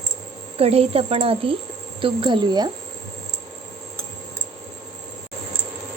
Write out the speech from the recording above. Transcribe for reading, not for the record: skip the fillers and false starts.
कढईत आपण आधी तूप घालूया.